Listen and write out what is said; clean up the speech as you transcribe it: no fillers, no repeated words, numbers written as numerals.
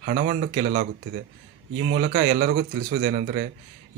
ಹಣವನ್ನು ಕೇಳಲಾಗುತ್ತಿದೆ. ಈ ಮೂಲಕ ಎಲ್ಲರಿಗೂ ತಿಳಿಸುವುದೇನೆಂದರೆ.